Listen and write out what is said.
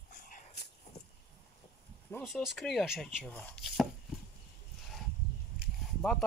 Nu se scrie așa ceva. Bata.